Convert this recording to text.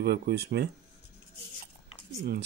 आपको इसमें।